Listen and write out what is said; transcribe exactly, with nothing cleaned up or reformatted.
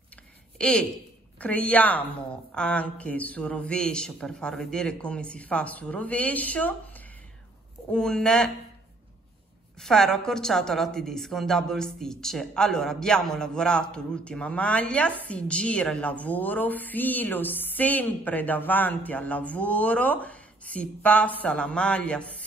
E creiamo anche sul rovescio, per far vedere come si fa sul rovescio, un ferro accorciato alla tedesca, un double stitch. Allora, abbiamo lavorato l'ultima maglia, si gira il lavoro, filo sempre davanti al lavoro, si passa la maglia.